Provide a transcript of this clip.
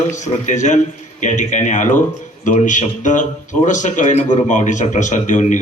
श्रोतेजन या ठिकाणी आलो, दोन शब्द थोडंसं कवेनं गुरुमाऊलीचा प्रसाद देऊन.